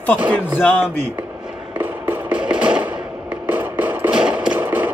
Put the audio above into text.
Fucking zombie.